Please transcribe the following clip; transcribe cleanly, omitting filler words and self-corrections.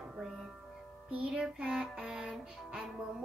With Peter Pan, and when.